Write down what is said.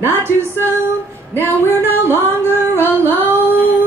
Not too soon, now we're no longer alone.